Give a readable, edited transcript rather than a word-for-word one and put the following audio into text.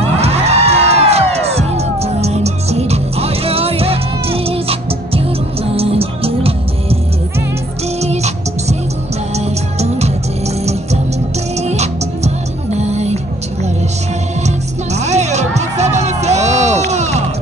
아, 예, 아, 예. 아, 여러분 박수 한번 주세요.